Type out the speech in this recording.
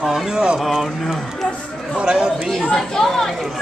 Oh no. Oh no. What I be?